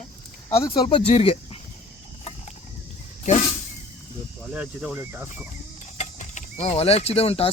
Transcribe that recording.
ಅದಕ್ಕೆ ಸ್ವಲ್ಪ ಜೀರಿಗೆ. ಓಕೆ. ಒಲೆ ಹಚ್ಚಿದೆ ಒಳ್ಳೆ ಟಾಸ್ಕು. ಹಾಂ, ಒಲೆ ಹಚ್ಚಿದೆ ಒಂದು ಟಾಸ್ಕ್.